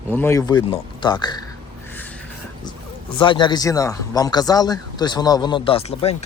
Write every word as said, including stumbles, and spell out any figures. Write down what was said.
Воно і видно. Так. Задня резина, вам казали, тобто воно, воно да, слабеньке.